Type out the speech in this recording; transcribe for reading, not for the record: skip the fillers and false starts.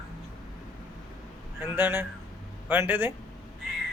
എന്താണ് വേണ്ടത്?